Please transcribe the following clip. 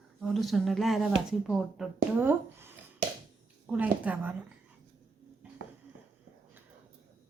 ஒரு சுண்டில் அரைவாசி போட்டுட்டு குழைக்க வேணும்.